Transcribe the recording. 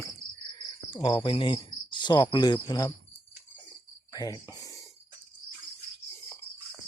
ออกไปในซอกหลืบนะครับ แปลก